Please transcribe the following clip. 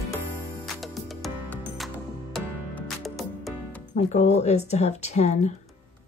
My goal is to have 10.